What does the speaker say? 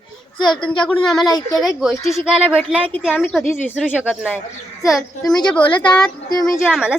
Sir, तुमच्याकडून आम्हाला इतक्या काही गोष्टी शिकायला भेटल्या की ते आम्ही कधीच विसरू शकत नाही. सर, तुम्ही जे बोलत आहात, तुम्ही जे आम्हाला.